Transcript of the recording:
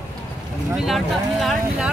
Milar ta, milar, milar.